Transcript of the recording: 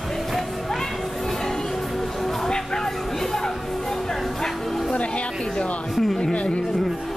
What a happy dog. Look at that, even.